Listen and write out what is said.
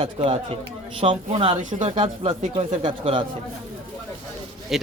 কাজ করা আছে, সম্পূর্ণ আড়াই সুতার কাজ প্লাস সিকোয়েন্সের কাজ করা আছে। এটা।